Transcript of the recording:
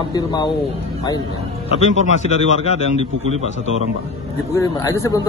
Hampir mau main ya. Tapi informasi dari warga ada yang dipukuli, Pak, satu orang, Pak. Dipukuli, itu saya belum.